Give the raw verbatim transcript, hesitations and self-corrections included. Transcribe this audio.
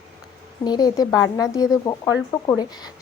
নেড়ে এতে বাটনা দিয়ে দেবো অল্প করে।